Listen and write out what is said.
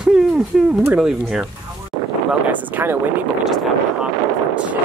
We're gonna leave him here. Well guys, it's kind of windy, but we just happened to hop over to